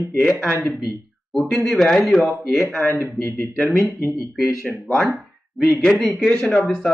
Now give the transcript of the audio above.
A and B. Putting the value of A and B determined in equation 1, we get the equation of the